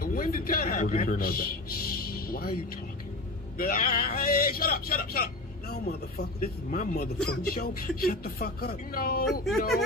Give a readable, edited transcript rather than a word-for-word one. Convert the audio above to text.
When did that happen? We're gonna turn our back. Why are you talking? Hey, shut up, shut up, shut up. No, motherfucker. This is my motherfucking show. Shut the fuck up. No, no.